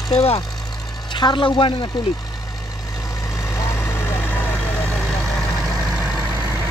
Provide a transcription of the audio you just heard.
तेवा छारला उभा ना टोलीत।